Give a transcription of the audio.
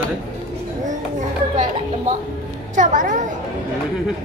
ទេ ដាក់តំបក់ចាប់បាត់ហើយ។